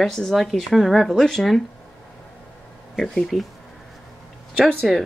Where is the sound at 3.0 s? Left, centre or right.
Centre.